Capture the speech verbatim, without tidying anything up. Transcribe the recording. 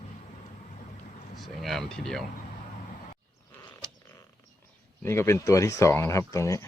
สวยงามทีเดียว นี่ก็เป็นตัวที่สองนะครับตรงนี้